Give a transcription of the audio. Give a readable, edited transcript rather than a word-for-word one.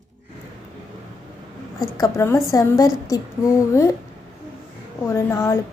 அதுக்கப்புறமா செம்பருத்தி பூவு ஒரு 4.